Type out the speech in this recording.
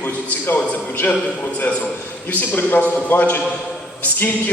Цікавиться бюджетним процесом, і всі прекрасно бачать, скільки.